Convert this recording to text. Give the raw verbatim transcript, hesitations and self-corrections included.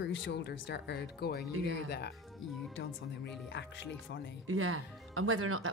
Shoulders started going, you knew Yeah. that you'd done something really actually funny. Yeah. And whether or not that